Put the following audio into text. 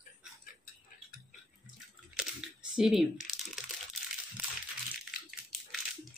喜饼。